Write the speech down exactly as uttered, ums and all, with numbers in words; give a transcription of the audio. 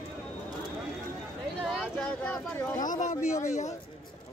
क्या भाव दियो भैया?